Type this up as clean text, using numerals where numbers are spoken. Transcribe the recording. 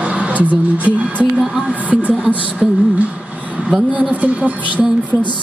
Die Sonne geht wieder auf hinter Aspen, wandern auf dem Kopfsteinpflaster.